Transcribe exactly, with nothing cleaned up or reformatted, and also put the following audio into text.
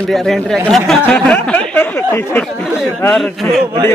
ᱨᱮᱱᱴ ᱨᱮᱭᱟᱜ ᱠᱟᱱᱟ। और।